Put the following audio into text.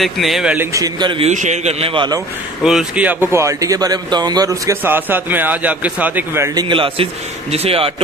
एक नए welding machine का रिव्यू शेयर करने वाला हूं और उसकी आपको क्वालिटी के बारे में बताऊंगा। और उसके साथ साथ मैं आज आपके साथ एक वेल्डिंग ग्लासेस जिसे ऑटो।